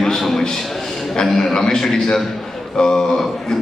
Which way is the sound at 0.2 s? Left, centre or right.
Centre.